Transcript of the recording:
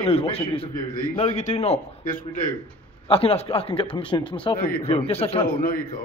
News watching to view these. No, you do not. Yes, we do. I can get permission to myself. No, you can't. Yes, I can. No, you can't.